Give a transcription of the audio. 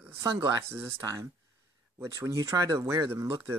Sunglasses this time, which when you try to wear them and look through